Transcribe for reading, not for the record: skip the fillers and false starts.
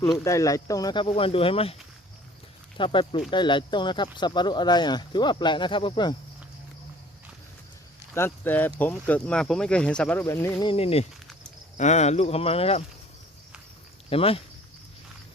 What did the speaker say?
ปลูกได้หลายต้นนะครับเพื่อนๆดูเห็นไหม ถ้าไปปลูกได้หลายต้นนะครับสับปะรดอะไรอ่ะถือว่าแปลกนะครับเพื่อนๆตั้งแต่ผมเกิดมาผมไม่เคยเห็นสับปะรดแบบนี้นี่นี่นี่ ลูกของมันนะครับ เห็นไหม